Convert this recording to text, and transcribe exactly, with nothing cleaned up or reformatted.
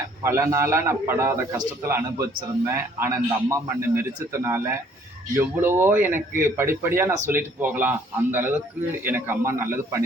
பல நாளாக நான் படாத கஷ்டத்தில் அனுபவிச்சிருந்தேன். ஆனால் இந்த அம்மா மண்ணை மெரிச்சதுனால எவ்வளவோ எனக்கு படிப்படியாக நான் சொல்லிட்டு போகலாம். அந்த அளவுக்கு எனக்கு அம்மா நல்லது பண்ணி.